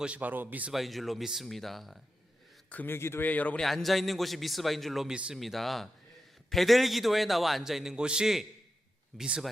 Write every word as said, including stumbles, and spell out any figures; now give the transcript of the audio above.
것이 바로 미스바인 줄로 믿습니다. 금요기도에 여러분이 앉아 있는 곳이 미스바인 줄로 믿습니다. 베델 기도에 나와 앉아 있는 곳이 미스바.